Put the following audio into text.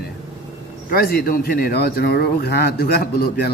တွိုက်စီတုံးဖြစ်နေတော့ကျွန်တော်တို့ကသူကဘယ်လိုပြန်